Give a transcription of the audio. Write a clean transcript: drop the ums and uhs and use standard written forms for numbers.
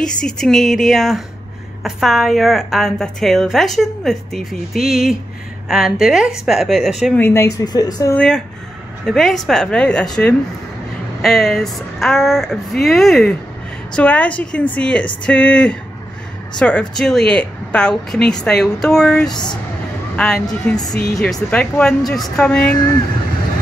Seating area, a fire and a television with DVD. And the best bit about this room, a wee nice wee footstool there, the best bit about this room is our view. So as you can see, it's two sort of Juliet balcony style doors, and you can see here's the big one just coming.